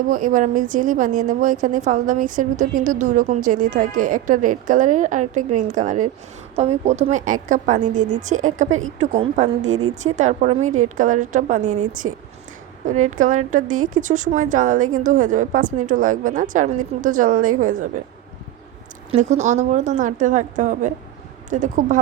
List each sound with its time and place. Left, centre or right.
0.1 s a woman's voice: right
19.1 s a woman's voice: right